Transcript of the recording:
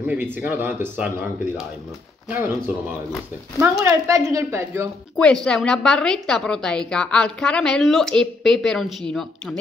Mi pizzicano tanto e sanno anche di lime. Non sono male queste. Ma ora è il peggio del peggio. Questa è una barretta proteica al caramello e peperoncino. A me